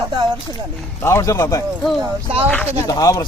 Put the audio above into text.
10 वर्ष झाले. 10 वर्ष राहताय? 10 वर्ष. 10 वर्ष.